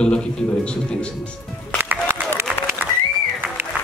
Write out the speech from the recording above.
Lucky feel गरेको छु। Thank you so much.